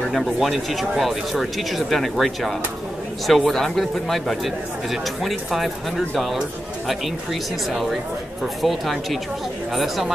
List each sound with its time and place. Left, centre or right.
0.1 s speech: centre
8.6 s speech: centre